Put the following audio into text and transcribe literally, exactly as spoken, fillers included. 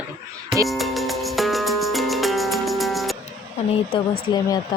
आणि इथं बसले मी आता.